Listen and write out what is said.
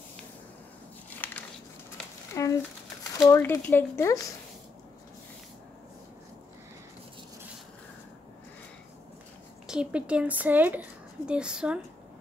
And fold it like this. Keep it inside this one.